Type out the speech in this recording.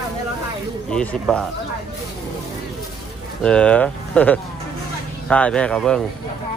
20 บาท เออ ใช่แม่กับเบิ้ง